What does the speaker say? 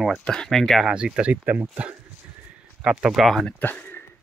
Että menkäähän siitä sitten, mutta kattokaahan, että.